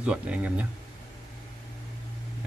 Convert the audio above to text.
Ruột này anh em nhé.